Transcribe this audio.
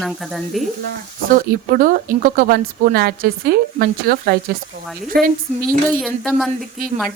కదండి. సో ఇప్పుడు ఇంకొక 1 స్పూన్ యాడ్ చేసి మంచిగా ఫ్రై చేసుకోవాలి. ఫ్రెండ్స్, మీలో ఎంతమందికి